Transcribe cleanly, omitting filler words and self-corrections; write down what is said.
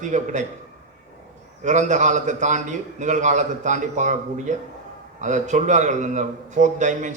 கிடைக்கும். இறந்த காலத்தை தாண்டி நிகழ்காலத்தை தாண்டி பார்க்கக்கூடிய, அதை சொல்வார்கள் இந்த ஃபோர்த் டைமென்ஷன்.